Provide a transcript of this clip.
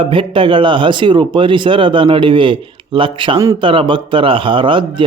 ಬೆಟ್ಟಗಳ ಹಸಿರು ಪರಿಸರದ ನಡುವೆ ಲಕ್ಷಾಂತರ ಭಕ್ತರ ಆರಾಧ್ಯ.